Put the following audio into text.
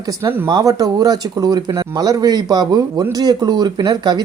கிருஷ்ணன், மாவட்ட ஊராட்சி குழு உறுப்பினர் மலர்விழி பாபு, ஒன்றிய குழு உறுப்பினர் கவிதா.